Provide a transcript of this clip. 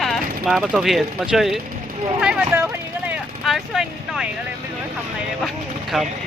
มาประสบเหตุมาช่วย ใช่มาเจอพอดีก็เลยเอาช่วยนิดหน่อยก็เลยไม่รู้จะทำอะไรได้บ้าง ครับ